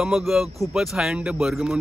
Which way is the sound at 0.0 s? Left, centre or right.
Centre.